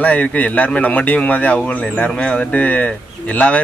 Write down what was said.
எல்லாம் இருக்குது. எல்லாருமே நம்ம டீம் மாதிரி அவங்க எல்லாருமே வந்துட்டு எல்லா.